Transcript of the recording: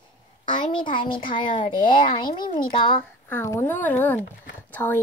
아이미 다이미 다이어리의 아이미입니다. 오늘은 저희